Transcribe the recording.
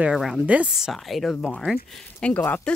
Around this side of the barn and go out this.